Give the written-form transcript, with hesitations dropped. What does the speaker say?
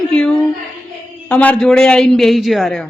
You. અમાર જોડે આવીને બેસી ગયો. અરે.